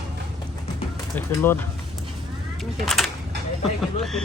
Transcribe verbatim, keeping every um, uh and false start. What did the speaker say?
ไปขึ้นรถ ไปขึ้นรถ.